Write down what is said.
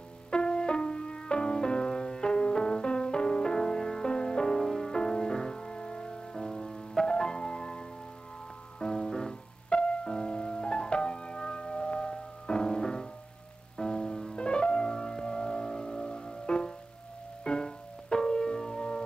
(no speech)